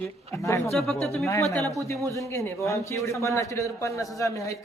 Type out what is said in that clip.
तुमचं फक्त तुम्ही पोत्याला पोती मोजून घेणे बाबा, आमची एवढी 50 तर 50च आम्ही आहेत.